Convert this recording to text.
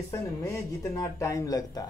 में जितना टाइम लगता।